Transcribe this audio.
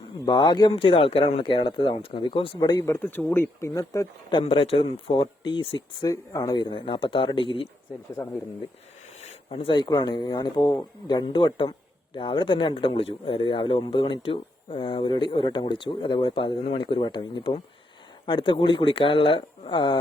ഭാഗ്യം ചെയ്ത ആൾക്കാരാണ് നമ്മൾ കേരളത്തിൽ താമസിക്കുന്നത്. Because ഇവിടുത്തെ ചൂട് ഇന്നത്തെ ടെമ്പറേച്ചർ 46 ആണ് വരുന്നത്. 46 ഡിഗ്രി സെൽഷ്യസ് ആണ് വരുന്നത്. ആണ് സൈക്കിളാണ്. ഞാനിപ്പോൾ രണ്ട് വട്ടം രാവിലെ തന്നെ രണ്ട് വട്ടം കുളിച്ചു. അതായത് രാവിലെ 9 മണി ടു ഒരു വട്ടം കുളിച്ചു. അതേപോലെ 11 മണിക്ക് ഒരു വട്ടം. ഇനിയിപ്പം അടുത്ത കുളി കുളിക്കാനുള്ള.